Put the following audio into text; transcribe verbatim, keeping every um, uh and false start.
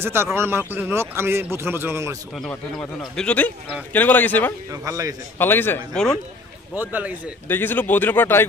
তাৰ কাৰণে মানুহক আমি বহুত ধন্যবাদ জনাব কৰিছোঁ। ধন্যবাদ, ধন্যবাদ, ধন্যবাদ। দীপজ্যোতি, কেনেকুৱা লাগিছে এইবাৰ? ভাল লাগিছে। ভাল লাগিছে। বৰুণ? বহুত ভাল লাগিছে। দেখিছিলোঁ বহুত দিনৰ পৰা ট্ৰাই।